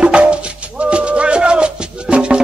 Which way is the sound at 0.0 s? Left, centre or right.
Right.